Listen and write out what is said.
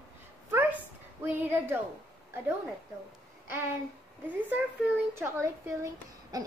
First, we need a dough, a donut dough. And this is our filling, chocolate filling, and